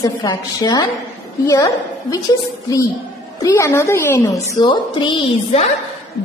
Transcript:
A fraction here which is 3. 3 ಅನ್ನೋದು ಏನು? So 3 is a